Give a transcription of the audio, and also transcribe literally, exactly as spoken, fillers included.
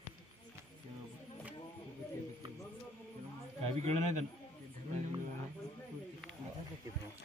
काय बी केलं नाही त्यांना.